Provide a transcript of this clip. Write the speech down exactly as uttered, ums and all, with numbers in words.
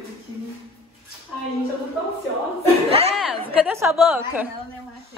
Ai, gente, eu tô tão ansiosa. É, cadê sua boca? Não, né, Matheus?